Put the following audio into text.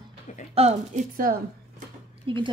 It's you can tell.